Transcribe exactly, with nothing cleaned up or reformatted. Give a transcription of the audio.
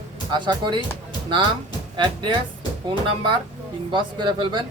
আশা করি নাম, address, phone number inbox করে ফেলবেন।